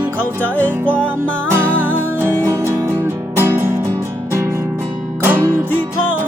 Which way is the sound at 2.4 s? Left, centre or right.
Right.